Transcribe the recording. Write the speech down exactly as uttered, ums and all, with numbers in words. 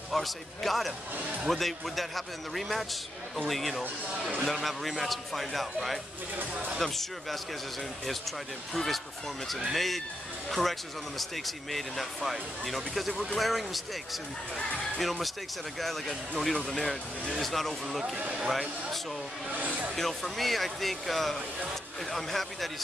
Arce got him. Would they? Would that happen in the rematch? Only, you know, let him have a rematch and find out, right? I'm sure Vasquez has, has tried to improve his performance and made corrections on the mistakes he made in that fight, you know, because they were glaring mistakes and, you know, mistakes that a guy like a Nonito Donaire is not overlooking, right? So, you know, for me, I think uh, I'm happy that he's